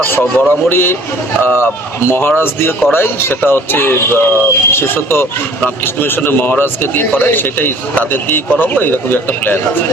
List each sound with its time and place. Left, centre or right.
0.0 s speech: left